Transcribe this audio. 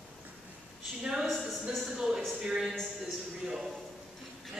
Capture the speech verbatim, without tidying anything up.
She knows this mystical experience is real.